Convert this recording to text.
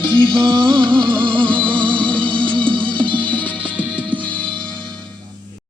জীবন।